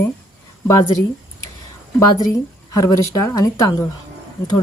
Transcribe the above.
बाजरी, हरभऱ्याची डाळ आणि तांदूळ. थोडं.